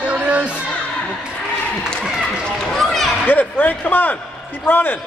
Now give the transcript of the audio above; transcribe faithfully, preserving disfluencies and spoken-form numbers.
There it is. Get it, Frank. Come on. Keep running.